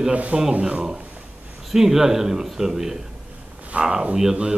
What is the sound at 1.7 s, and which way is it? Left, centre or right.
A man's voice, centre.